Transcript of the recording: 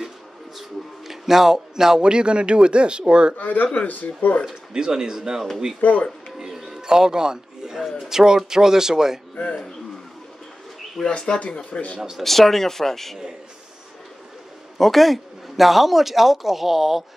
It's full. Now, what are you going to do with this? Or That one is poured. This one is now weak. Poured. Yeah. All gone? Throw this away. We are starting afresh. Yeah, now starting. Starting afresh. Yes. Okay. Now, how much alcohol?